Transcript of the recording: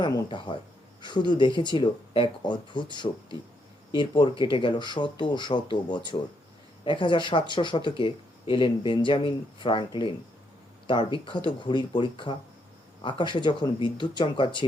এমনটা হয়? শুধু দেখেছিল এক অদ্ভুত শক্তি। এরপর কেটে গেল শত শত বছর। 1700 শতকে এলেন বেঞ্জামিন ফ্রাঙ্কলিন। তার বিখ্যাত ঘুড়ির পরীক্ষা। আকাশে যখন বিদ্যুৎ চমকাচ্ছিল।